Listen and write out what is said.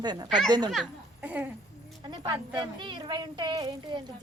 అంతేనా? 18 ఉంటాయి. అంటే 18 20 ఉంటే ఏంటి?